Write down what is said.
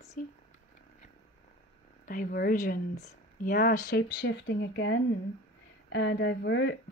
See? Divergence. Yeah, shape-shifting again.